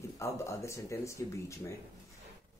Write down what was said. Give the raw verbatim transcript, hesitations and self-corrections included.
अब अगर सेंटेंस के बीच में।